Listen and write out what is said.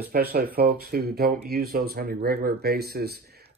Especially folks who don't use those on a regular basis.